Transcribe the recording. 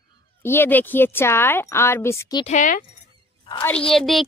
ये देखिए चाय और बिस्किट है। और ये देख।